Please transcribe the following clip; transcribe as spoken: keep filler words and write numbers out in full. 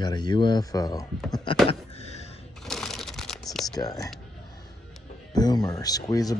Got a U F O. What's this guy? Boomer, squeezable.